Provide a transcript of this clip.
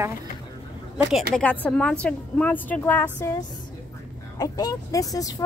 Look at, they got some monster glasses. I think this is